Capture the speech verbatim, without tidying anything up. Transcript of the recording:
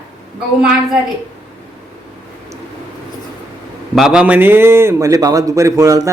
गहू महाग झाले. बाबा म्हणे, मला बाबा दुपारी फोन आलता.